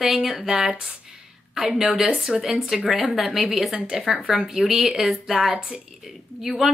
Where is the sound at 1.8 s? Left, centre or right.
Centre.